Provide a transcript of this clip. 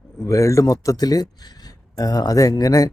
World മൊത്തത്തിൽ അതെങ്ങനെ.